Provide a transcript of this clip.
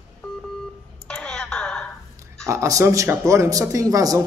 A ação vindicatória não precisa ter invasão.